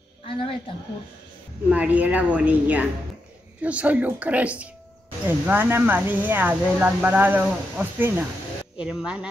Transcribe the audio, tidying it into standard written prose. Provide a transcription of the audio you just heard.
Ana Betancourt. Mariela Bonilla. Yo soy Lucrecia. Hermana María Adela Alvarado Ospina. Hermana.